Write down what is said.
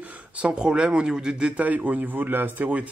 Sans problème, au niveau des détails, au niveau de la stéréo, etc.